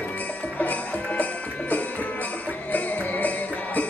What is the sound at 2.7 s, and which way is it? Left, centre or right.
Music, left.